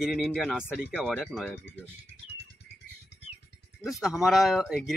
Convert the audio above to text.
Green India nursery के और एक नया वीडियो में। दोस्तों हमारा।